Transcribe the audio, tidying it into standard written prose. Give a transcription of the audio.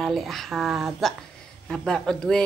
Raali ahaada abaa codweyn.